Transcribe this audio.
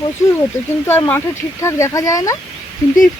প্রচুর হতো, কিন্তু আর মাঠে ঠিকঠাক দেখা যায় না। কিন্তু এই